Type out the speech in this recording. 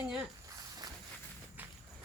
Nya.